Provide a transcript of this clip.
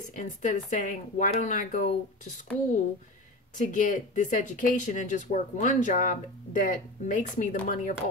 Instead of saying, why don't I go to school to get this education and just work one job that makes me the money of all